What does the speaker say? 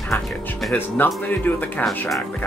Package. It has nothing to do with the Cash Act. The